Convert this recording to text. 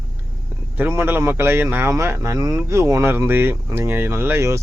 திருமண்டல மக்களை நாம் நன்கு உணர்ந்து நீங்கள் நல்லா யோசிச்சு.